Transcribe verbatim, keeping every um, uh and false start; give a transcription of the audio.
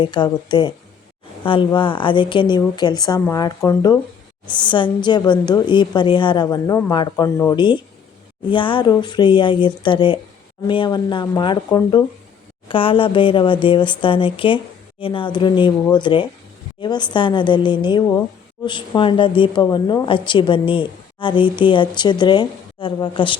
ಬೇಕಾಗುತ್ತೆ ಅಲ್ವಾ? ಅದಕ್ಕೆ ನೀವು ಕೆಲಸ ಮಾಡಿಕೊಂಡು ಸಂಜೆ ಬಂದು ಈ ಪರಿಹಾರವನ್ನು ಮಾಡ್ಕೊಂಡು ನೋಡಿ. ಯಾರು ಫ್ರೀಯಾಗಿರ್ತಾರೆ, ಸಮಯವನ್ನು ಮಾಡಿಕೊಂಡು ಕಾಲಭೈರವ ದೇವಸ್ಥಾನಕ್ಕೆ ಏನಾದರೂ ನೀವು ಹೋದರೆ ದೇವಸ್ಥಾನದಲ್ಲಿ ನೀವು ಕೂಷ್ಮಾಂಡ ದೀಪವನ್ನು ಹಚ್ಚಿ ಬನ್ನಿ. ಆ ರೀತಿ ಹಚ್ಚಿದ್ರೆ ಸರ್ವ ಕಷ್ಟ.